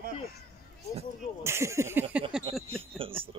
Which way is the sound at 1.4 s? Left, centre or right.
Centre.